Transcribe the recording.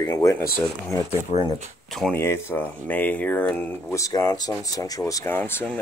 You can witness it. I think we're in the 28th of May here in Wisconsin, central Wisconsin.